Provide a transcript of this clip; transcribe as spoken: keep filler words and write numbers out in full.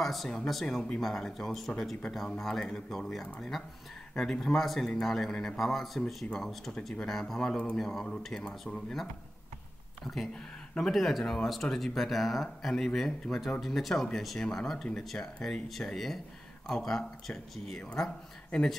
အဆင့်ရောနှစ်ဆင့်လုံးပြီးမှလာလေကျွန်တော် strategy pattern ကိုနားလည်လို့ပြောလို့ရမှာလေနော်။အဲဒီပထမအဆင့်လေးနားလည်အောင်လည်းဘာမှအဆင့်မရှိပါဘူး။ Strategy pattern ဘာမှလုပ်လို့မရပါဘူးလို့ထင်မှာဆိုလို့လေနော်။ Okay နံပါတ်တစ်ကကျွန်တော်က strategy pattern enable ဒီမှာကျွန်တော်ဒီနှစ်ချက်ကိုပြန်ရှင်းပါနော်။ဒီနှစ်ချက်ဟဲဒီအချက်ရယ်အောက်ကအချက်ကြီးရယ်ပေါ့နော်။အဲ့နှစ်